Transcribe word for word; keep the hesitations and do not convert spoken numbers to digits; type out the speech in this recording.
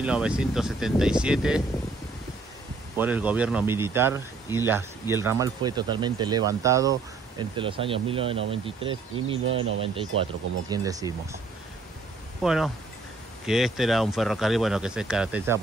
mil novecientos setenta y siete por el gobierno militar y, las, y el ramal fue totalmente levantado entre los años mil novecientos noventa y tres y mil novecientos noventa y cuatro, como quien decimos. Bueno, que este era un ferrocarril, bueno, que se caracterizaba.